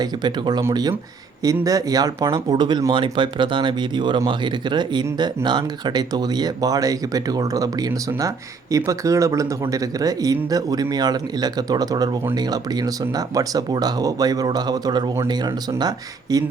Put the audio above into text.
பெற்றுக்கொள்ள முடியும். இந்த யாழ்ப்பாணம் உடுவில் மானிப்பாய் பிரதான வீதியோரமாக இருக்கிற இந்த 4 கடை தொகுதியை வாடகைக்கு பெற்றுக்கொள்கிறது அப்படின்னு சொன்னால், இப்போ கீழே விழுந்து கொண்டிருக்கிற இந்த உரிமையாளர் இலக்கத்தோட தொடர்பு கொண்டீங்க அப்படின்னு சொன்னால், வாட்ஸ்அப் ஊடாகவோ வைபர் ஊடாகவோ தொடர்பு கொண்டீங்கன்னு சொன்னால் இந்த